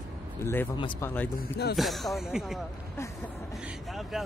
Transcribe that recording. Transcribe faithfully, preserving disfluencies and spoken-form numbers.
Leva mais pra lá e dá um bico. Não, os caras tá olhando lá.